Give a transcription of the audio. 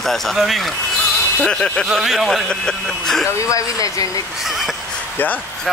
ऐसा। रवि ने, रवि हमारे रवि भाई भी लेजेंड है। क्या?